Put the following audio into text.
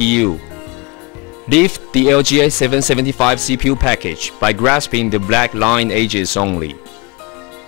Lift the LGA 775 CPU package by grasping the black line edges only.